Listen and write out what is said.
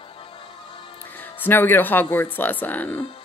So now we get a Hogwarts lesson.